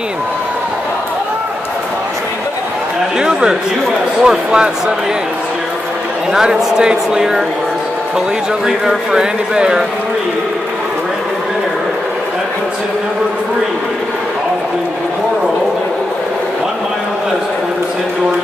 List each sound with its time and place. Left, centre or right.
3.2 s a sound: centre
4.2 s a man's voice: centre
6.3 s a man's voice: centre
8.6 s a man's voice: centre